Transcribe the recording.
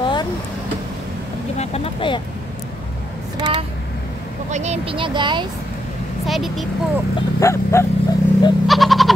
Lagi makan apa ya? Serah. Pokoknya intinya guys, saya ditipu.